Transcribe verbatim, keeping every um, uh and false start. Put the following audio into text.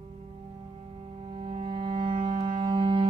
(no speech)